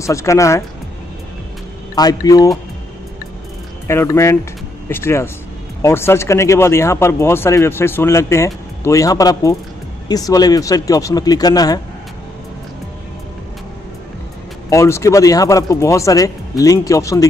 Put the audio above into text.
Search करना है IPO allotment status और सर्च करने के बाद यहाँ पर बहुत सारे वेबसाइट्स होने लगते हैं। तो यहाँ पर आपको इस वाले वेबसाइट के ऑप्शन में क्लिक करना है और उसके बाद यहाँ पर आपको बहुत सारे लिंक के ऑप्शन दिख।